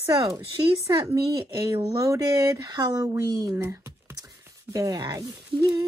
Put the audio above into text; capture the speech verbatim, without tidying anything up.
So she sent me a loaded Halloween bag. Yay!